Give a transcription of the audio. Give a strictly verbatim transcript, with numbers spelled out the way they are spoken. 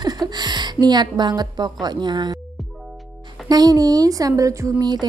Niat banget pokoknya. Nah, ini sambal cumi.